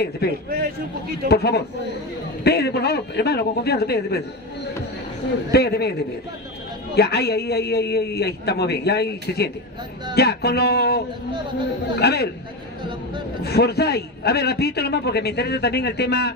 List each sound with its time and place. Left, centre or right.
0.2 s a man's voice: left
5.5 s a man's voice: left
7.0 s a man's voice: left
13.4 s a man's voice: left